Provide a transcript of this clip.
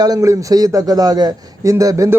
அடையாளங்களையும் செய்யத்தக்கதாக இந்த.